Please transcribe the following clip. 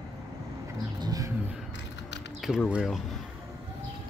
Transition killer whale.